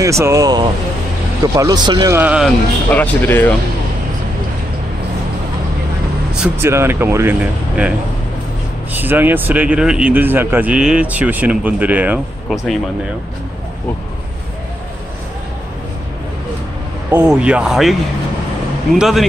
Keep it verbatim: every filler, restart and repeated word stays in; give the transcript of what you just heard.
에서 그 발로 설명한 아가씨들이에요. 슥 지나가니까 모르겠네요. 예. 시장의 쓰레기를 이 늦은 시간까지 치우시는 분들이에요. 고생이 많네요. 오, 오, 야, 여기 문 닫으니까.